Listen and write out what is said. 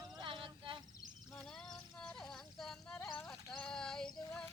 రామక్క మన అన్నారు అంత రామక్క. ఇది.